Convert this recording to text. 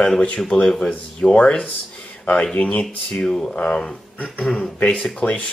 Which you believe is yours. You need to basically